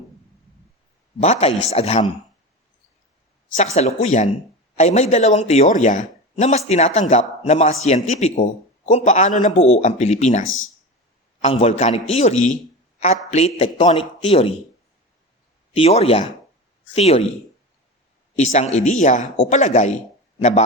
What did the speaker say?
Batay sa agham. Sa kasalukuyan ay may dalawang teorya na mas tinatanggap ng mga siyentipiko kung paano nabuo ang Pilipinas: ang volcanic theory at plate tectonic theory. Teorya, theory. Isang ideya o palagay na